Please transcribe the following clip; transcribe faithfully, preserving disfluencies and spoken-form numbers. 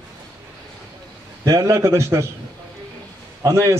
Değerli arkadaşlar, anayasa